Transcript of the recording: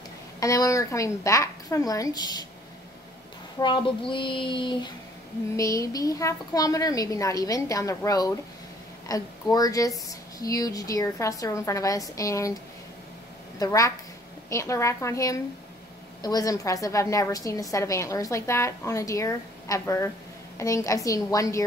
And then when we were coming back from lunch, probably maybe half a kilometer, maybe not even, down the road, a gorgeous, huge deer crossed the road in front of us, and the rack, antler rack on him, it was impressive. I've never seen a set of antlers like that on a deer, ever. I think I've seen one deer.